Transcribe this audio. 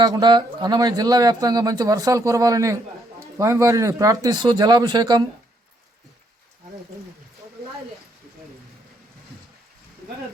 కాకుండా అన్నమయ్య జిల్లా వ్యాప్తంగా మంచి వర్షాలు కురవాలని స్వామివారిని ప్రార్థిస్తూ జలాభిషేకం.